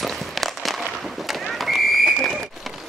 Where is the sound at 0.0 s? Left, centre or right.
Centre.